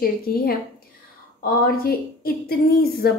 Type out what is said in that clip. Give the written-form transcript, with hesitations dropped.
Share की है और ये इतनी।